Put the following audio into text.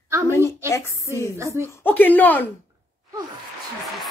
How many exes? Okay, none. Oh, Jesus.